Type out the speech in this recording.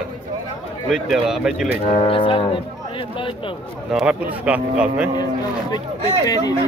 O leite dela, a média de leite. Não, vai por descarte no caso, né?